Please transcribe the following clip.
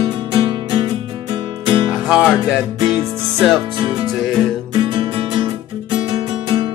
A heart that beats itself to death.